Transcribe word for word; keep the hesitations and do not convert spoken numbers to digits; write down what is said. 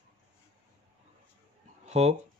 Hope.